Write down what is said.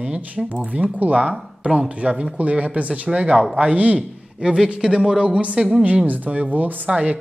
Vou vincular. Pronto, já vinculei o representante legal. Aí eu vi aqui que demorou alguns segundinhos, então eu vou sair.